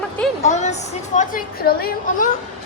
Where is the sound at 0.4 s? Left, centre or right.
Centre.